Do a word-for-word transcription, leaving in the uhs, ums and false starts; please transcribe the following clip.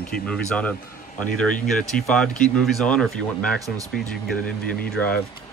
Keep movies on it. On either you can get a T five to keep movies on, or if you want maximum speed, you can get an N V M E drive.